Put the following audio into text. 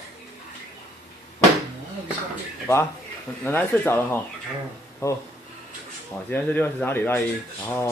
好吧，奶奶睡着了哈。好，好，今天是6月13号，礼拜一，然后。